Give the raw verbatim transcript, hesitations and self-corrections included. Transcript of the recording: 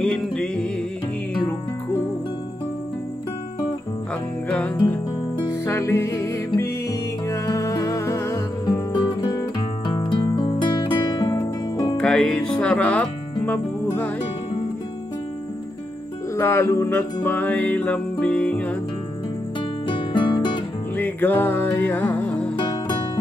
Hindi irog ko hanggang sa libingan. O kay sarap mabuhay, lalo na't may lambingan, ligaya.